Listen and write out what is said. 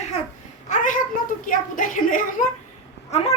হাত, 2.5 হাত না তো কি আপু? দেখেন আমার।